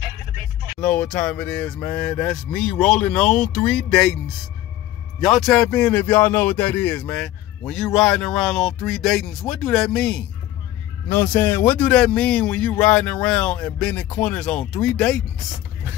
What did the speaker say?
Know what time it is, man. That's me rolling on three Daytons. Y'all tap in if y'all know what that is, man. When you riding around on three Daytons, what do that mean? You know what I'm saying? What do that mean when you riding around and bending corners on three Daytons?